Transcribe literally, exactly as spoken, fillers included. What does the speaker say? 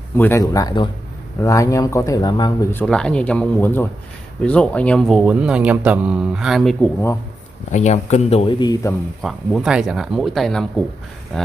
mười tay đổ lại thôi là anh em có thể là mang về số lãi như anh em mong muốn rồi. Ví dụ anh em vốn anh em tầm hai mươi củ đúng không? Anh em cân đối đi tầm khoảng bốn tay chẳng hạn, mỗi tay năm củ. Đấy.